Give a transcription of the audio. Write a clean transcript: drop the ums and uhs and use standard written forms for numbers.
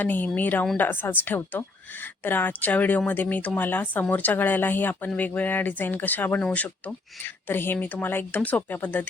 नेहमी राऊंड असाच ठेवतो. तर आजच्या व्हिडिओमध्ये मी तुम्हाला समोरच्या गळ्यालाही आपण वेगवेगळ्या डिझाईन कशा बनवू शकतो, तर हे मी तुम्हाला एकदम सोप्या पद्धतीने.